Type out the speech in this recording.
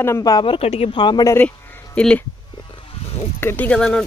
ನಮ್ಮ ಬಾಬರ್ ಕಟ್ಟಿಗೆ ಭಾಳ ಮಾಡ್ಯಾರಿ. ಇಲ್ಲಿ ಕಟ್ಟಿಗೆ ಅದ ನೋಡ್ರಿ.